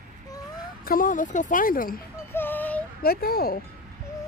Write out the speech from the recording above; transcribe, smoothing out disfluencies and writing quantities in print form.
Come on, let's go find them. Okay. Let go.